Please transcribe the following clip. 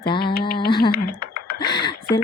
จ้า เสร็จ